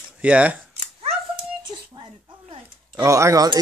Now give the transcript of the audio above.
Yeah. How come you just went? Oh no. Oh, hang on.